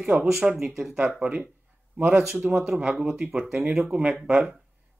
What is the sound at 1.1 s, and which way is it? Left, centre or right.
Speech, right.